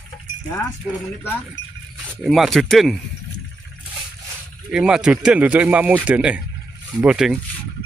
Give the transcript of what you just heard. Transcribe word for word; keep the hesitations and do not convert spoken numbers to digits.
Ya, sepuluh menit lah. Imaduddin. Imaduddin untuk Imamudin. Eh, mbah ding.